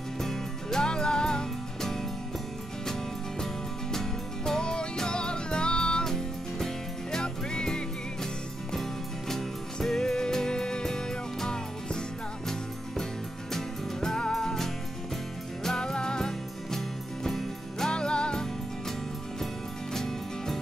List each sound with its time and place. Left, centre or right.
0.2 s music: centre
3.9 s music: centre
6.0 s music: centre
9.3 s music: centre
13.5 s music: centre
17.8 s music: left
19.9 s music: centre